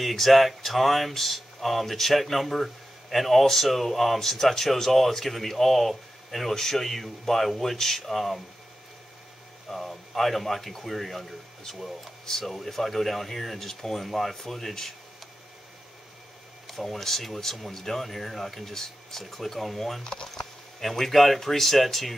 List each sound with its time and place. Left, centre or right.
0.1 s speech: centre
9.7 s speech: centre
16.6 s speech: centre
20.0 s speech: left
20.2 s a sound: centre
20.9 s speech: centre